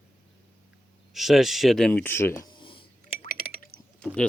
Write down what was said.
6, 7 i 3.